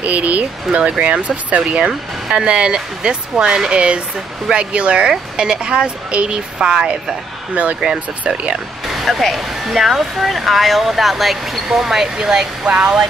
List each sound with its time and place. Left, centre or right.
0.0 s speech: right; by 7.2 s centre
7.5 s speech: right
8.9 s speech: centre
12.6 s speech: right